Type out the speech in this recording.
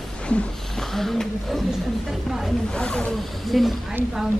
Aber wenn du das wirklich komplett mal in einem Auto mit einbauen.